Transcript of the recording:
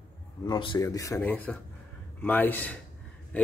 Não sei a diferença, mas é